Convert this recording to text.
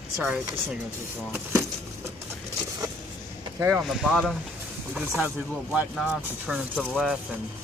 Sorry, this ain't gonna take long. Okay, on the bottom, it just has these little black knobs. You turn them to the left and